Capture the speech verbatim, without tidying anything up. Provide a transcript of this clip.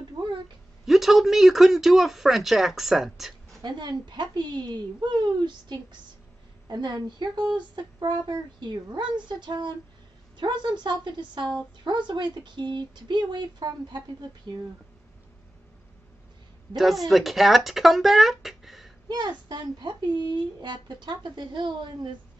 Work. You told me you couldn't do a French accent. And then Peppy, woo, stinks. And then here goes the robber. He runs to town, throws himself in his cell, throws away the key to be away from Pepe Le Pew. Does the cat come back? Yes, then Peppy at the top of the hill in the